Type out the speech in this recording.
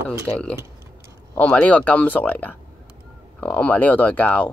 咁勁嘅，我唔係呢個金屬嚟㗎，我唔係呢個都係膠。